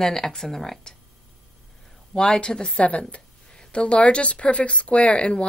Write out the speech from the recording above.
Then x on the right. Y to the seventh. The largest perfect square in